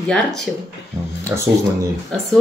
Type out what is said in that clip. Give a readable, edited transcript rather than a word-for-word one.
Ярче. Осознаннее.